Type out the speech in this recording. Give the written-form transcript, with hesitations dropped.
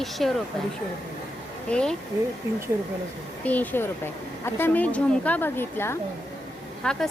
250 रुपये. 250 रुपयाला. हे? हे 300 रुपयाला सर. 300 रुपये. आता मी झुमका बघितला. हा.